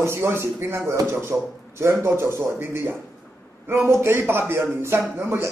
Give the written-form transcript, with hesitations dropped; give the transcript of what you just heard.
市嗰陣時，邊撚個有着數？最撚多着數係邊啲人？你老母幾百萬年薪，你老母日。